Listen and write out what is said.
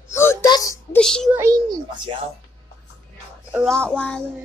That's the Shiba Inu. Demasiado. Rottweiler.